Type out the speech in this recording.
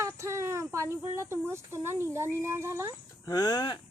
आता पाणी पडला तर मस्त ना, निला निला झाला. हा.